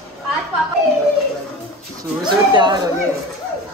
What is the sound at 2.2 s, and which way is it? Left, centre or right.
Speech, centre.